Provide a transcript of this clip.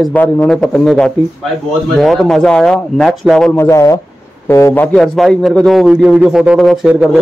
इस बार इन्होंने पतंगे काटी भाई, बहुत मजा आया, नेक्स्ट लेवल मजा आया। तो बाकी हर्ष भाई मेरे को जो वीडियो फोटो वोटो सब शेयर कर।